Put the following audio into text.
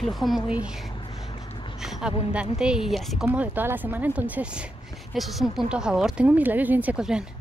Flujo muy abundante y así como de toda la semana, entonces eso es un punto a favor. Tengo mis labios bien secos, vean.